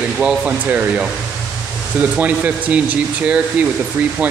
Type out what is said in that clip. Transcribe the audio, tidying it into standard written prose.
In Guelph, Ontario. To the 2015 Jeep Cherokee with the 3.